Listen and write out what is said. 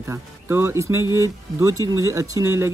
था। तो इसमें ये दो चीज़ मुझे अच्छी नहीं लगी।